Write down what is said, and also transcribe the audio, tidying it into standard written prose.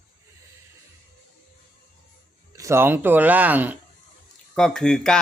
2ตัวล่าง ก็คือ